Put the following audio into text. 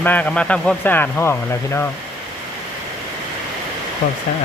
มาก็มาทำความสะอาดห้องแล้วพี่น้อง ความสะ